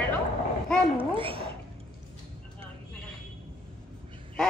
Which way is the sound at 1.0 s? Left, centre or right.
Right.